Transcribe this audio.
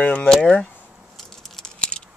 Room there.